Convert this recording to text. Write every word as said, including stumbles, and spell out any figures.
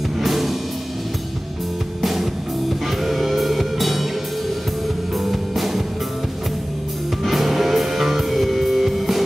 (no speech)